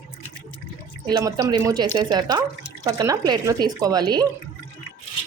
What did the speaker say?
ఇలా మొత్తం రిమూవ్ చేసేసాక పక్కన ప్లేట్లో తీసుకోవాలి.